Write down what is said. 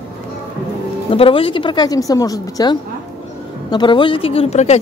На паровозике прокатимся, может быть, а? На паровозике, говорю, прокатимся.